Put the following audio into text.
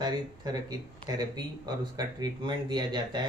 सारी तरह की थेरेपी और उसका ट्रीटमेंट दिया जाता है।